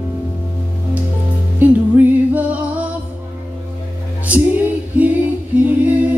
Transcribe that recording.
In the river of tears.